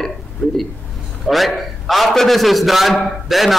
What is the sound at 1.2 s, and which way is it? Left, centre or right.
A man's voice, centre.